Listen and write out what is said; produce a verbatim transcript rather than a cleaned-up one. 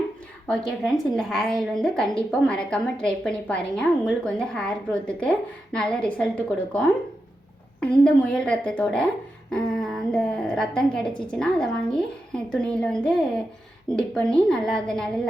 Okay friends, இந்த hair oil வந்து கண்டிப்பாக மறக்காமல் ட்ரை பண்ணி பாருங்கள். உங்களுக்கு வந்து ஹேர் க்ரோத்துக்கு நல்ல ரிசல்ட்டு கொடுக்கும். இந்த முயல் ரத்தத்தோட அந்த ரத்தம் கிடச்சிச்சின்னா அதை வாங்கி துணியில் வந்து டிப் பண்ணி நல்லா அதை நிழல்ல.